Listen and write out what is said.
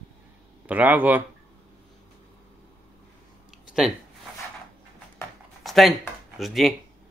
Браво. Встань. Встань. Жди.